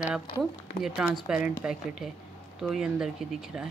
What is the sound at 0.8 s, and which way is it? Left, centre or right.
Speech, centre.